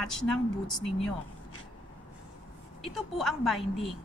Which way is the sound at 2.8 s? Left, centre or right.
Centre.